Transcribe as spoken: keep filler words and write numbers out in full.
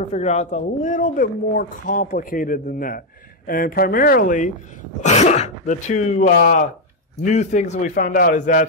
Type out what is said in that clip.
Figured out it's a little bit more complicated than that. And primarily, the two uh, new things that we found out is that